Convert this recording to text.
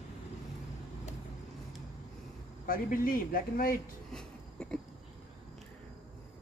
Kali billi, black and white.